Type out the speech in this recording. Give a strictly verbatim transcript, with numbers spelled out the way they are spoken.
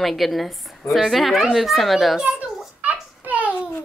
My goodness. So we're gonna have to move some of those.